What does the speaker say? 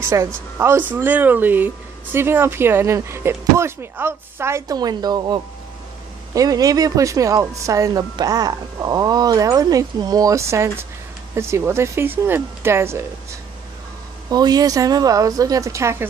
Sense. I was literally sleeping up here, and then it pushed me outside the window. Or maybe it pushed me outside in the back. Oh, that would make more sense. Let's see, was I facing the desert? Oh yes, I remember I was looking at the cactus.